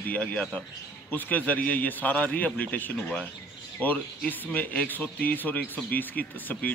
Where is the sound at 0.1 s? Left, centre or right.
Left.